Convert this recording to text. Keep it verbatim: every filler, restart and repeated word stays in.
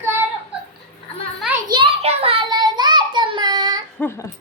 মামা, ইয়ে ভালো না মা।